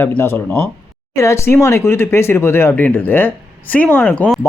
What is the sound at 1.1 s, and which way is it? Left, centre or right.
Speech, left.